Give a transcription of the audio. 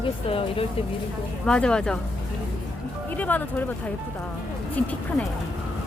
모르겠어요. 이럴 때 미루고. 맞아, 맞아. 이래 봐도 저래 봐도 다 예쁘다. 지금 피크네.